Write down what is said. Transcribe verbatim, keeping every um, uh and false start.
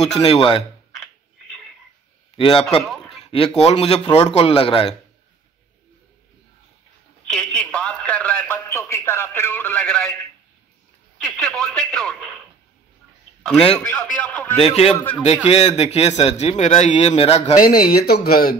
कुछ नहीं हुआ है। ये आपका ये कॉल मुझे फ्रॉड कॉल लग रहा है। कैसी बात कर रहा है, बच्चों की तरह फ्रॉड लग रहा है। किससे बोलते फ्रॉड? नहीं, अभी, अभी आपको देखिए देखिए देखिए सर जी, मेरा ये मेरा घर नहीं नहीं ये तो।